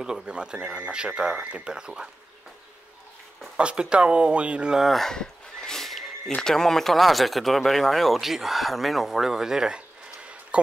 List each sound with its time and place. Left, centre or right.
0.0 s speech: centre
3.5 s speech: centre
4.7 s a sound: centre
6.3 s speech: centre